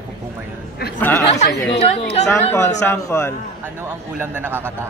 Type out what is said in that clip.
Ko po ngayon. Ah, sige. Sample, sample. Ano ang ulam na nakakatakot?